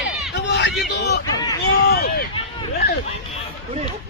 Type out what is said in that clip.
Давай, діду! Гол!